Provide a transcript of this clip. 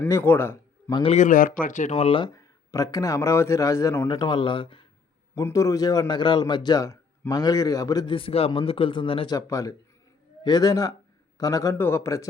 అన్నీ కూడా మంగళగిరిలో ఏర్పాటు చేయడం వల్ల, ప్రక్కనే అమరావతి రాజధాని ఉండటం వల్ల గుంటూరు, విజయవాడ నగరాల మధ్య మంగళగిరి అభివృద్ధి దిశగా ముందుకు వెళ్తుందనే చెప్పాలి. ఏదైనా తనకంటూ ఒక ప్రత్యేక.